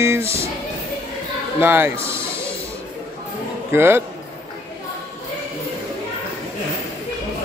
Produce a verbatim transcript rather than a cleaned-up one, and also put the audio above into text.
Nice. Good.